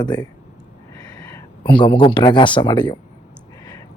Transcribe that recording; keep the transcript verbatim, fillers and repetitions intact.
உங்கள் முகம் பிரகாசம் அடையும்.